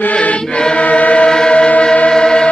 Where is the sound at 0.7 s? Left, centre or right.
Left.